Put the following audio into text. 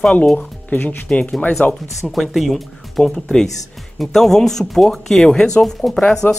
Valor que a gente tem aqui mais alto de 51,3. Então vamos supor que eu resolvo comprar as